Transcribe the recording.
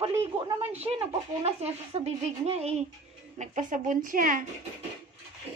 Paligo naman siya. Nagpapunas niya sa bibig niya eh. Nagpasabon siya.